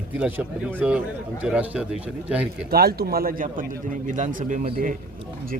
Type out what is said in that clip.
अशा पद्धतीचं आमच्या राष्ट्रीय अध्यक्षांनी जाहीर केलं. काल तुम्हाला ज्या पद्धतीने विधानसभेमध्ये जे